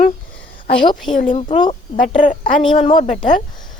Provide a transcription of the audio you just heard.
I hope he will improve better and even more better.